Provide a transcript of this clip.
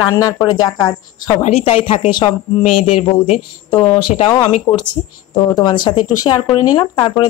রান্নার পরে যা কাজ সবারই তাই থাকে, সব মেয়েদের বউদের, তো সেটাও আমি করছি। তো তোমাদের সাথে একটু শেয়ার করে নিলাম। তারপরে।